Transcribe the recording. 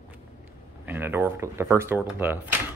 And the door, the first door to the left.